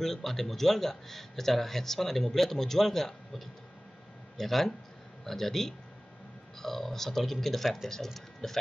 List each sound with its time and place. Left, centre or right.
0.0 s a man's voice: centre